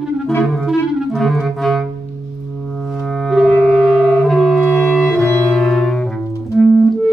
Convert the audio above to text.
(no speech)